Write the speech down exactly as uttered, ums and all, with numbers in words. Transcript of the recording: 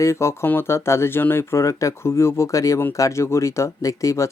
অক্ষমতা, তাদের জন্য এই প্রোডাক্টটা খুবই উপকারী এবং কার্যকরিতা দেখতেই পাচ্ছেন।